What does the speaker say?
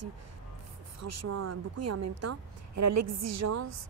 Franchement beaucoup. Et en même temps, elle a l'exigence.